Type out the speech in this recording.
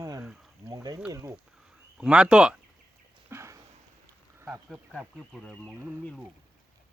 มองได้มีลูก มาตัว คาบกึบคาบกึบผู้ใดมองมันมีลูก